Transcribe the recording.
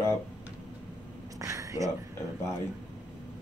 Up? What up, everybody?